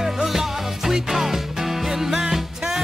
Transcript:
A lot of sweet talk in my time.